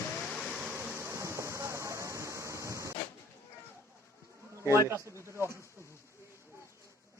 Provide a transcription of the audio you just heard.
Wife আছে ভিতরে অসুস্থ খুব।